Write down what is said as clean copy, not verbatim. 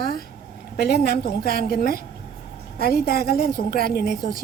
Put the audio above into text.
ไปเล่นน้ำสงกรานต์กันไหม อาริดาก็เล่นสงกรานต์อยู่ในโซเชียล